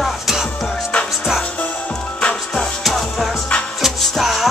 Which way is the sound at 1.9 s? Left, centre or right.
Centre.